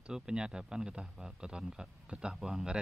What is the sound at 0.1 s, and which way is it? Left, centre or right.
Speech, centre.